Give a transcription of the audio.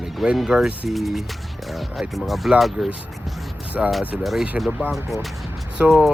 Gwen Garcia, kahit yung mga vloggers, sila Rachel Lobangco. So,